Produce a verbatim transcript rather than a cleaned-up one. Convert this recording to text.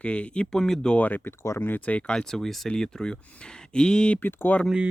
і помідори підкормлюю цією кальцієвою селітрою, і підкормлюю.